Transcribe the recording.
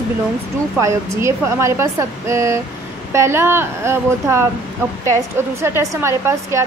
Belongs to phi of g। ये हमारे पास सब पहला वो था टेस्ट और दूसरा टेस्ट हमारे पास क्या?